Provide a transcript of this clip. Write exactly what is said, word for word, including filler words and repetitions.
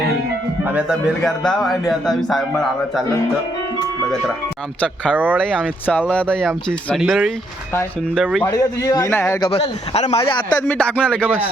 आम्ही आता बेल करता आणि आता आम्ही साहेब आला चाललो तर बघत राहा. आमचा खरोळे, आम्ही चाललो आता. ही आमची सुंदरी सुंदरी. मी नाही यार, गबस. अरे माझ्या आताच मी टाकून आलो, गबस.